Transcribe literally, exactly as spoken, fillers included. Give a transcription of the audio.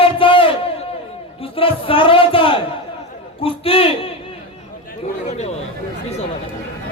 आहे, दुसरा सारळाचा आहे. कुस्ती.